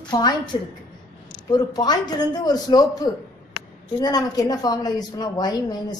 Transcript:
Point இருக்கு. ஒரு point இருந்து ஒரு ஸ்லோப்பு இருந்தால் நமக்கு என்ன ஃபார்முலா யூஸ் பண்ணலாம்? Y minus.